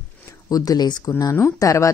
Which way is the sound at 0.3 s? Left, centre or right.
Left.